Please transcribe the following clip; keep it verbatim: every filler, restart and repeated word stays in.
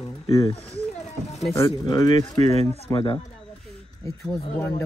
Yes. Bless you. How was the experience, mother? It was wonderful.